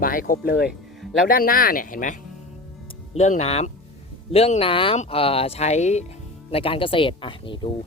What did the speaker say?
มาให้ครบเลย แล้วด้านหน้าเนี่ยเห็นไหม เรื่องน้ำใช้ ในการเกษตรอ่ะนี่ดู